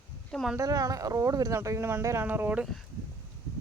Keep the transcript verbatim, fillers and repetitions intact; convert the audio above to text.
ഇതിന്റെ മണ്ടയിലാണ് റോഡ് വരുന്നത് കേട്ടോ. ഇതിന്റെ മണ്ടയിലാണ് റോഡ്.